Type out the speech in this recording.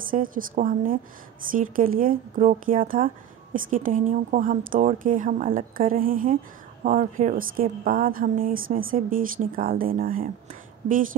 से जिसको हमने सीड के लिए ग्रो किया था। इसकी टहनियों को हम तोड़ के हम अलग कर रहे हैं और फिर उसके बाद हमने इसमें से बीज निकाल देना है। बीज।